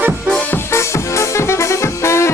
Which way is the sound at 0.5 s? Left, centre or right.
Left.